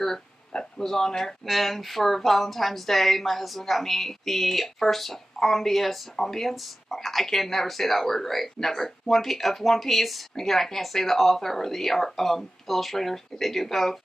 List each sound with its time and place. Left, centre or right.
0.7 s speech: centre